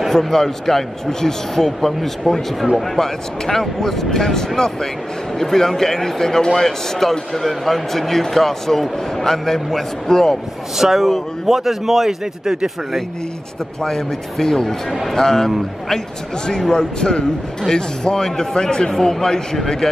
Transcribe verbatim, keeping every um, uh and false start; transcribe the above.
From those games, which is four bonus points if you want, but it's count counts nothing if we don't get anything away at Stoke and then home to Newcastle and then West Brom. So well. What does Moyes need to do differently? He needs to play a midfield. Um, mm. eight zero two is fine defensive formation against.